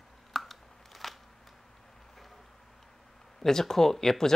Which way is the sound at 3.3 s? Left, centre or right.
Centre.